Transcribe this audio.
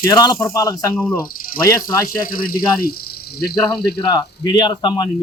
చీరాల పురపాలక సంఘంలో వైఎస్ రాజశేఖర రెడ్డి గారి విగ్రహం దగ్గర గడియార స్తంభాన్ని.